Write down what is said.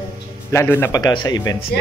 Lalo na pagka sa events.